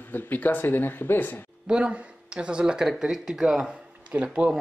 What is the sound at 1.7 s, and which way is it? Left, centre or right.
Speech, centre.